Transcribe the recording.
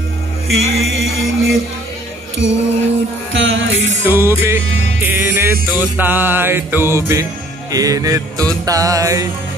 Init tutay. Tubi, init tutay, tubi, init tutay.